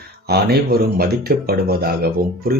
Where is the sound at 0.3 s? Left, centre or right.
Right.